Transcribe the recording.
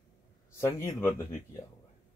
संगीतबद्ध भी किया हुआ है।